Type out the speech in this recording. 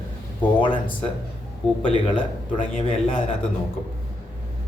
Pollens, പൂപ്പലുകൾ തുടങ്ങിയവയെല്ലാം അതിനകത്ത് നോക്കും.